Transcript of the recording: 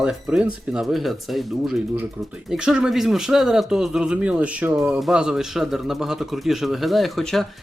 Але в принципі на вигляд цей дуже і дуже крутий. Якщо ж ми візьмемо Шредера, то зрозуміло, що базовий Шредер набагато крутіше виглядає, хоча.